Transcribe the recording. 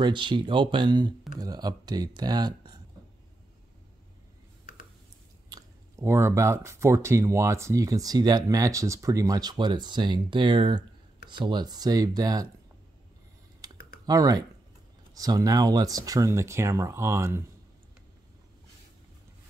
Spreadsheet open. Got to update that. Or about 14 watts, and you can see that matches pretty much what it's saying there. So let's save that. All right, so now let's turn the camera on.